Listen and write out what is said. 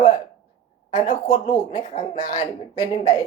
ว่าอนาคตลูกในข้างหน้านี่มันเป็นจั่งใด